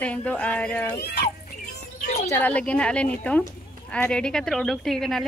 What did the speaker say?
ᱛᱮᱦᱮᱧ ᱫᱚ ᱟᱨ ᱪᱟᱞᱟᱜ ᱞᱟᱹᱜᱤᱫ ᱱᱟᱦᱟᱜ ᱞᱮ ᱱᱤᱛᱚᱝ, ᱟᱨ ᱨᱮᱰᱤ ᱠᱟᱛᱮ ᱩᱰᱩᱠ ᱴᱷᱤᱠ ᱠᱟᱱᱟᱞᱮ᱾